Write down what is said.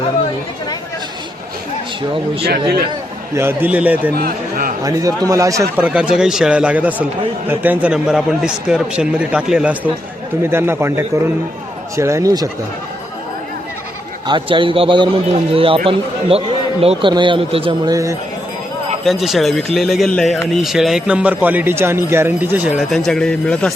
बाजारमध्ये शिवाभाऊ शेळ्या या दिलेल्या आहे त्यांनी. आणि जर तुम्हाला अशाच प्रकारच्या काही शेळ्या लागत असेल तर त्यांचा नंबर आपण डिस्क्रिप्शनमध्ये टाकलेला असतो, तुम्ही त्यांना कॉन्टॅक्ट करून शेळ्या नेऊ शकता. आज चाळीसगाव बाजारमध्ये म्हणजे आपण लवकर नाही आलो, त्याच्यामुळे त्यांच्या शेळ्या विकलेल्या गेलेल्या आहे. आणि शेळ्या एक नंबर क्वालिटीच्या आणि गॅरंटीच्या शेळ्या त्यांच्याकडे मिळत असतात.